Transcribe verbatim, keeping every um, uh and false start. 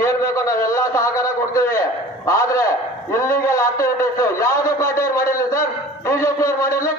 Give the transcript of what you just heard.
ಏನ್ ಬೇಕು ನಾವೆಲ್ಲ ಸಹಕಾರ ಕೊಡ್ತೀವಿ. ಆದ್ರೆ ಇಲ್ಲಿಗಲ್ ಆಕ್ಟಿವಿಟೀಸ್ ಯಾವುದೇ ಪಾರ್ಟಿಯವ್ರು ಮಾಡಿರ್ಲಿ ಸರ್, ಬಿಜೆಪಿ ಅವ್ರು ಮಾಡಿರ್ಲಿ.